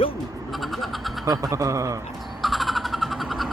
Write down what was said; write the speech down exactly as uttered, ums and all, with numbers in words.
Yun, bumangga.